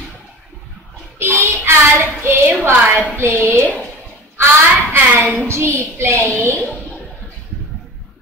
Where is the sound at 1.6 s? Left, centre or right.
Right.